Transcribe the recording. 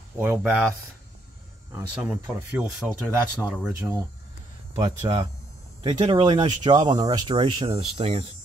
Oil bath. Someone put a fuel filter. That's not original. But they did a really nice job on the restoration of this thing.